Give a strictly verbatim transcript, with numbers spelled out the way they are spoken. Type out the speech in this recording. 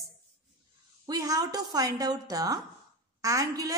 We have to find out the angular.